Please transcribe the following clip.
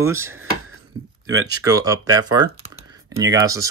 Which go up that far. And you can also